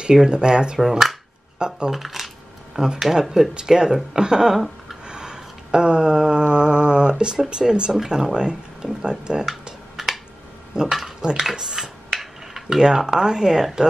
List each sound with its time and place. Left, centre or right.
0.0 s speech: centre
0.7 s speech: centre
1.9 s coin: centre
3.2 s speech: centre
5.0 s a sound: right
7.4 s speech: right
9.9 s a sound: centre
10.8 s speech: centre